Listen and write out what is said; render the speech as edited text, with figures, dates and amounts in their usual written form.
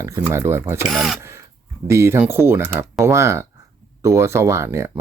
ขึ้นมาด้วย เพราะฉะนั้น ดีทั้งคู่นะครับ เพราะว่า ตัวสว่านเนี่ย